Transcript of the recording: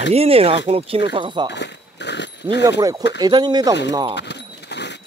ありえねえな、この木の高さ。みんなこれ枝に見えたもんな。